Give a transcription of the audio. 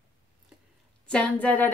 じゃんじゃら。